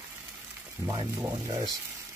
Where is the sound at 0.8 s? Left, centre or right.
Centre.